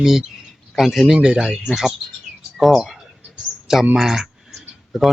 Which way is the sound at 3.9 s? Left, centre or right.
Centre.